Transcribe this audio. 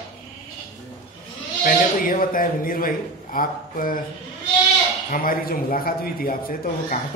पहले तो ये बताएं मुनीर भाई, आप हमारी जो मुलाकात हुई थी आपसे तो वो कहाँ?